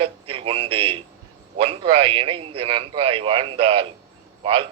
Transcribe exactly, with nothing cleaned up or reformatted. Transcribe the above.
உள்ளத்தில் கொண்டு ஒன்றாய் இணைந்து நன்றாய் வாழ்ந்தால் வாழ்.